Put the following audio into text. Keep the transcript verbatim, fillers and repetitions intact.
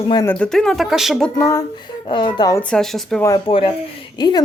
У мене дитина така шебутна, е, да, оця, що співає поряд. І він.